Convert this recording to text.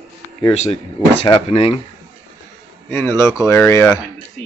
Here's what's happening in the local area.